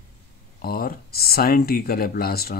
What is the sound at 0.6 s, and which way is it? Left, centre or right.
Speech, left.